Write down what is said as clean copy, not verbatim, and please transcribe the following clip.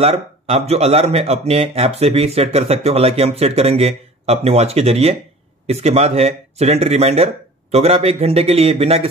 Alarm, आप जो alarm है अपने ऐप से भी सेट कर सकते हो, हालांकि हम सेट करेंगे अपने वॉच के जरिए। इसके बाद है सेडेंटरी रिमाइंडर, तो अगर आप 1 घंटे के लिए बिना किसी